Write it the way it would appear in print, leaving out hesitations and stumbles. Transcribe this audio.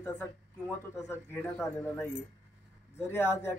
तसा किंवा तो तसा घेण्यात आलेला नाही आहे. जरी आज या.